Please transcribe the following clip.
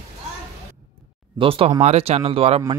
दोस्तों, हमारे चैनल द्वारा।